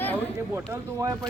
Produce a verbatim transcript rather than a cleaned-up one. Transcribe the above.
હવે એ બોટલ તો હોય પણ.